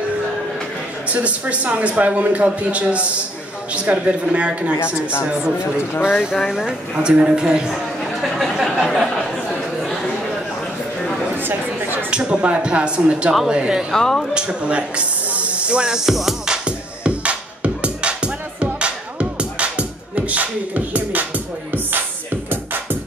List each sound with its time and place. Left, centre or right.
1.1 s speech: right
4.7 s speech: left
6.1 s speech: centre
7.0 s speech: centre
7.7 s chatter: centre
8.8 s a sound: centre
11.3 s chatter: right
12.1 s speech: centre
13.9 s speech: centre
14.3 s speech: right
16.1 s music: centre
16.6 s music: right